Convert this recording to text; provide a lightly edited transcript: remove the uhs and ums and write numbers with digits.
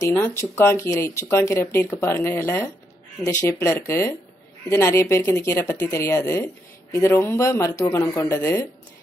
பார்த்தீங்கன்னா சுக்காங்கீரை. சுக்காங்கீரை எப்படி இருக்குது பாருங்கள், இலை இந்த ஷேப்பில் இருக்குது. இது நிறைய பேருக்கு இந்த கீரை பற்றி தெரியாது. இது ரொம்ப மருத்துவ குணம் கொண்டது.